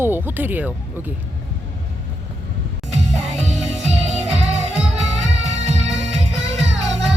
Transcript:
호텔이에요, 여기.